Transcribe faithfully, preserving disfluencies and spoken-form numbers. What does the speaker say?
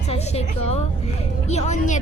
Się go i on nie.